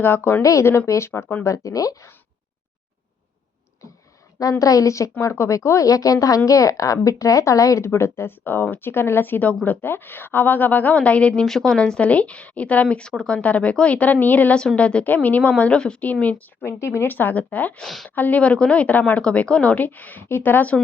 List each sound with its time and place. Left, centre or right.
0.4 s speech: left
1.5 s speech: left
4.6 s speech: left
7.9 s a woman's voice: left
11.4 s a woman's voice: centre
16.6 s speech: left
17.7 s a woman's voice: centre
18.1 s a woman's voice: left